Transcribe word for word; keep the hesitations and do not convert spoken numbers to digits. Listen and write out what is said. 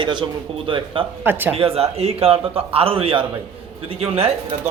এটা সব কবুতর একটা। আচ্ছা। ঠিক আছে, আর এই কালারটা তো আরো রেয়ার ভাই, যদি কেউ নেয় এটা।